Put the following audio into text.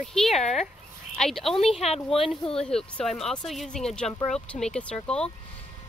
Here, I only had one hula hoop, so I'm also using a jump rope to make a circle.